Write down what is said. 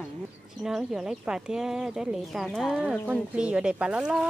Chỉ nó giờ lấy bà thế để lấy ta nó con pli ở để bà lo lo.